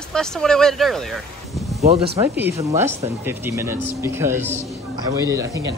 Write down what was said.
Less than what I waited earlier. Well, this might be even less than 50 minutes because I waited, I think, an